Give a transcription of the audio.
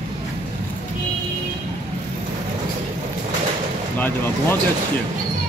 लाजवाब, बहुत ही अच्छी है।